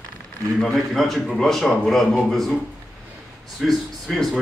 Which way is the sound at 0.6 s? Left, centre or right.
Centre.